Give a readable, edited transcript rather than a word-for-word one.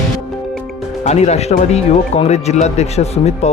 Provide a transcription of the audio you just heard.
आणि राष्ट्रवादी युवक काँग्रेस जिल्हाध्यक्ष सुमित पवार.